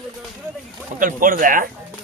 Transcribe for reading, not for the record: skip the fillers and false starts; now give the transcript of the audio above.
மக்கள் போறத.